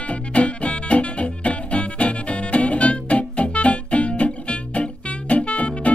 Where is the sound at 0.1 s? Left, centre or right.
Left.